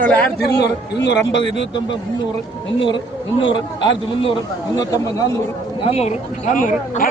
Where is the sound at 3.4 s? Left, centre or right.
Left.